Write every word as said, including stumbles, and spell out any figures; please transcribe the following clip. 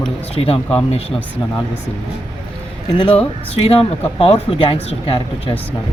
శ్రీరామ్ కాంబినేషన్లో వస్తున్న నాలుగో సినిమా. ఇందులో శ్రీరామ్ ఒక powerful gangster character చేస్తున్నాడు.